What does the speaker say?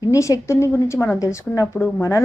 ఇన్ని శక్తుల్ని గురించి మనం తెలుసుకున్నప్పుడు మనలో